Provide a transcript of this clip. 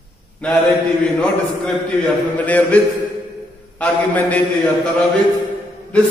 Narrative you know, descriptive you are familiar with, argumentative you are thorough with.